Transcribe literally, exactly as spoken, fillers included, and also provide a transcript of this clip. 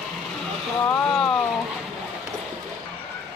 Wow.